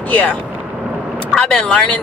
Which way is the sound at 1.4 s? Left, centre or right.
Centre.